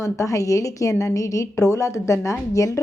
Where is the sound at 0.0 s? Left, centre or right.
Left.